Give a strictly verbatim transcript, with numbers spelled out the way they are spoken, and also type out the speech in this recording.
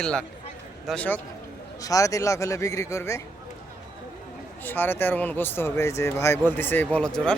তিন লাখ। দর্শক, সাড়ে তিন লাখ হলে বিক্রি করবে। সাড়ে তেরো মন গোস্ত হবে। এই যে ভাই বলতেছে এই বলদ জোড়ার।